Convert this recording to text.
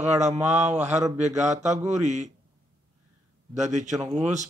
غړما او هر بېګا ته ګوري، د دې چنغوس.